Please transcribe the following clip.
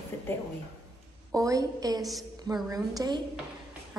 De hoy. Hoy es Maroon Day.